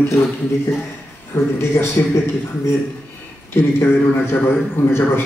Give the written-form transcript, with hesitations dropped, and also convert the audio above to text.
Lo que indica siempre es que también tiene que haber una capacidad.